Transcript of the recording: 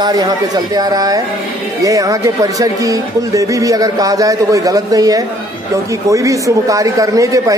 यहाँ पे चलते आ रहा है। ये यहाँ के परिसर की कुल देवी भी अगर कहा जाए तो कोई गलत नहीं है, क्योंकि कोई भी शुभ कार्य करने के पहले।